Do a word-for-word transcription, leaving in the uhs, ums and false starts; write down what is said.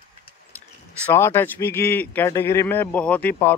साठ H P की category में बहुत ही पावर।